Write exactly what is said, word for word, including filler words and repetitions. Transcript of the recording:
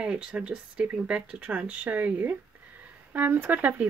So I'm just stepping back to try and show you. Um, it's got lovely